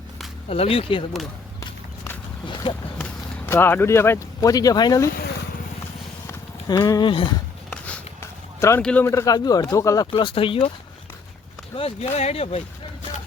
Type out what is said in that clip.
Love you કે બોલો. તો આ ડોડિયા ભાઈ પહોંચી ગયા ફાઇનલી. 3 કિલોમીટર કાપ્યું, અડધો કલાક પ્લસ થઈ ગયો. બસ ગેળે હેડ્યો ભાઈ.